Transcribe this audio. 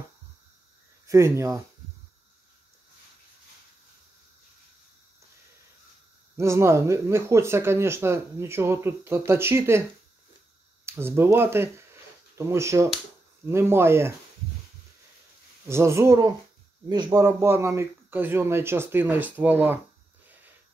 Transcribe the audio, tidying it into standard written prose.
Фігня. Не знаю, не хочеться, звісно, нічого тут точити, збивати, тому що немає зазору між барабаном і казенною частиною ствола.